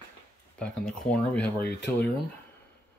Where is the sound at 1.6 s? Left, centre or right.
Left.